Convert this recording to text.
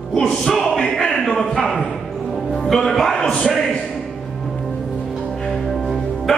Who saw the end of a family. Because the Bible says.